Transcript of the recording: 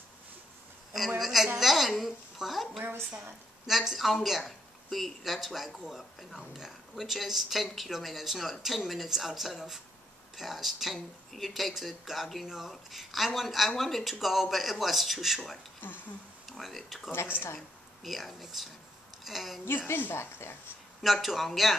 And where was that? Then, what? Where was that? That's Enghien. That's where I grew up, in Enghien, which is 10 kilometers, no, 10 minutes outside of Paris. 10, you take the Gare du Nord. I wanted to go, but it was too short. I wanted to go next time. Yeah, next time. And you've been back there? Not to Enghien.